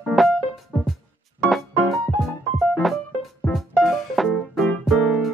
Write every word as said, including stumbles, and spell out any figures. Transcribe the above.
(no speech)